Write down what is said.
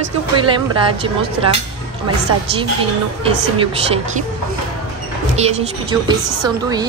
Isso que eu fui lembrar de mostrar, mas tá divino esse milkshake. E a gente pediu esse sanduíche.